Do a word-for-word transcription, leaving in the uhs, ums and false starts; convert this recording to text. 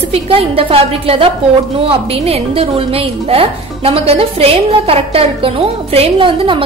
ஸ்பெசிஃபிக்காக இந்த ஃபேப்ரிக்ல தான் போடணும் அப்படின்னு எந்த ரூலுமே இல்லை. நமக்கு வந்து ஃப்ரேம்ல கரெக்டாக இருக்கணும். ஃப்ரேம்ல வந்து நம்ம.